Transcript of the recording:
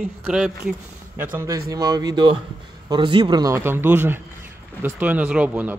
Крепкі. Я там десь знімав відео розібраного, там дуже достойно зроблено.